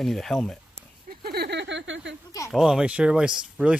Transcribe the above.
I need a helmet. Okay. Oh, make sure everybody's really